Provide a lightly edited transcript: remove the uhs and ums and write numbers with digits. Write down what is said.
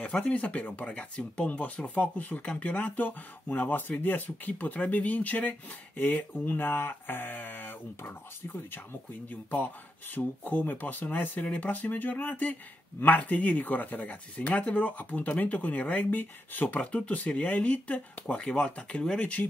Fatemi sapere un po' ragazzi, un po' un vostro focus sul campionato, una vostra idea su chi potrebbe vincere e un pronostico, diciamo, quindi un po' su come possono essere le prossime giornate. Martedì, ricordate ragazzi, segnatevelo, appuntamento con il rugby, soprattutto Serie A Elite, qualche volta anche l'URC.